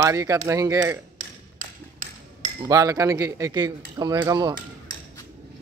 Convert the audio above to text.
बारी कत नहीं गए बालकन की एक कम से कम।